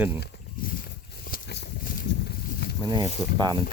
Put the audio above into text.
ไม่แน่เผื่อปลามัน